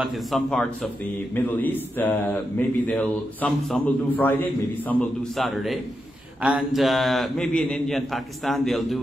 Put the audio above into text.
In some parts of the Middle East, maybe some will do Friday, maybe some will do Saturday. And maybe in India and Pakistan, they'll do